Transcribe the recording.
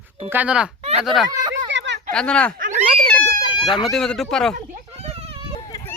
তুমি কান্দো না, কান্দো না, কান্দো না। যাও, নদীর মধ্যে ডুব পারো।